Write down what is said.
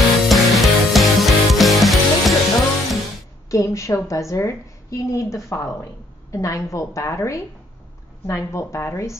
To make your own game show buzzard, you need the following: a 9-volt battery, 9-volt battery.